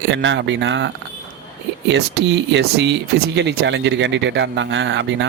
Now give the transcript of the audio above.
என்ன அப்படின்னா, ST, SC, physically challenge கேண்டிடேட்டாக இருந்தாங்க அப்படின்னா.